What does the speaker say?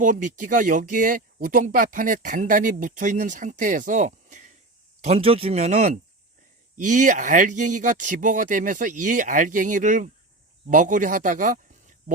미끼가 여기에 우동발판에 단단히 묻혀 있는 상태에서 던져주면은 이 알갱이가 집어가 되면서 이 알갱이를 먹으려 하다가.